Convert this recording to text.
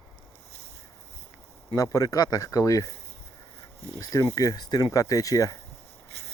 На перекатах, коли стрімка течія.